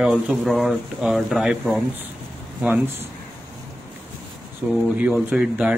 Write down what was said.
I also brought dry prawns once, so he also ate that.